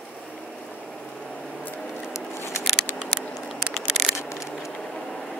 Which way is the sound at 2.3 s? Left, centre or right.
Left.